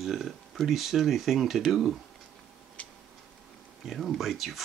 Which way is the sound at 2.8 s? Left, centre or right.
Left.